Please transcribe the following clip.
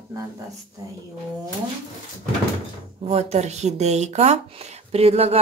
Достаем. Вот орхидейка. Предлагаю.